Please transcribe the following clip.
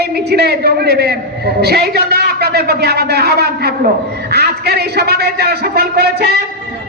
মিছিলে যোগ দেবেন, সেই জন্য আপনাদের প্রতি আমাদের আহ্বান থাকলো। আজকের এই সমাবেশ যারা সফল করেছেন।